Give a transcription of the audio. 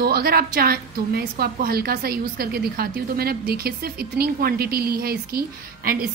तो अगर आप चाहें तो मैं इसको आपको हल्का सा यूज़ करके दिखाती हूँ। तो मैंने देखिए सिर्फ इतनी क्वांटिटी ली है इसकी एंड।